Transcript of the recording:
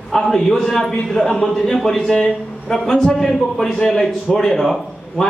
आफ्नो योजनाविद र मन्त्री परिचय र कन्सल्टेन्टको परिचयलाई छोडेर उहाँ।